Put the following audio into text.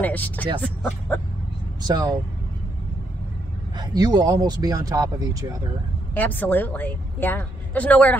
Yes. So you will almost be on top of each other. Absolutely. Yeah. There's nowhere to